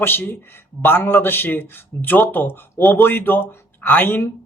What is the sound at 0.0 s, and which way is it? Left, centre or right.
A man's voice, left.